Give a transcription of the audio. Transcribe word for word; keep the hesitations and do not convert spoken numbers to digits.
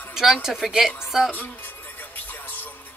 Drunk to forget something.